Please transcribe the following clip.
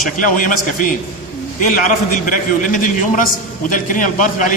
شكلها وهي ماسكه فين. إيه اللي عرفني دي ال brachio؟ لأن دي ال humerus وده ال cranial part عليه.